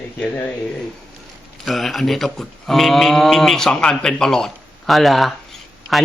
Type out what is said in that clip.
เขียนไอ้ เอออันนี้ตะกรุดมีสองอันเป็นประหลอด อ๋อเหรอ